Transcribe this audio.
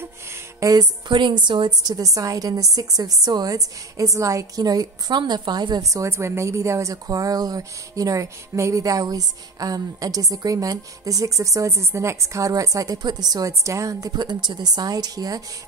is putting swords to the side, and the Six of Swords is like, you know, from the Five of Swords, where maybe there was a quarrel or, you know, maybe there was a disagreement. The Six of Swords is the next card where it's like they put the swords down, they put them to the side here.